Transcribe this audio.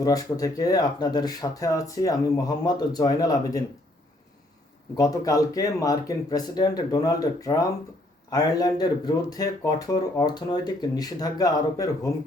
তুরস্ক থেকে আপনাদের সাথে আছি আমি মোহাম্মদ জয়নাল আবেদিন। গতকালকে মার্কিন প্রেসিডেন্ট ডোনাল্ড ট্রাম্প আয়ারল্যান্ডের বিরুদ্ধে কঠোর অর্থনৈতিক নিষেধাজ্ঞা আরোপের হুমকি।